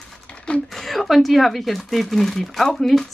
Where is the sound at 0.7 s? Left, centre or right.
Centre.